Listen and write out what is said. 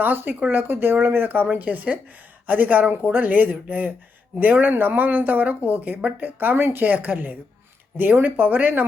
నాస్తికులకు దేవుళ్ళ మీద కామెంట్ చేసే అధికారం కూడా లేదు. దేవుళ్ళని నమ్మనంత వరకు okay, but comment చేయక్కర్లేదు. దేవుని పవరే.